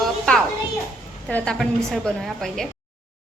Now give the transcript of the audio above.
पाव. तर आता आपण मिसळ बनवूया पहिले.